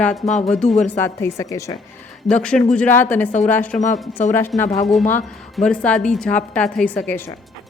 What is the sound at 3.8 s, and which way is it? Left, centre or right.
Speech, left.